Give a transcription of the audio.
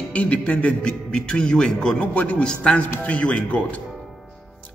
Independent between you and God. Nobody will stand between you and God.